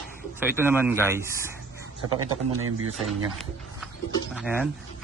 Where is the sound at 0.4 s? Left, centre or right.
Centre.